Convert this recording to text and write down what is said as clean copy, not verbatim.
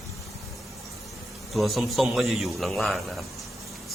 ตัวส้มๆก็จะอยู่ล่างๆนะครับ